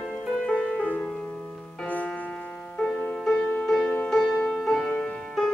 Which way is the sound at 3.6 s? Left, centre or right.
Centre.